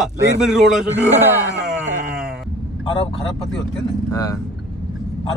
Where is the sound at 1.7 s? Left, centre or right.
Centre.